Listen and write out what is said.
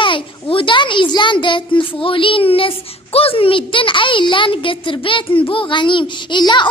Ɣudan izlan d tnefɣulin-nnes. Kuẓ n midden ay llan g terbiɛt n Buɣanim. Illa.